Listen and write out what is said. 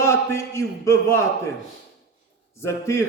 І вбивати за тих,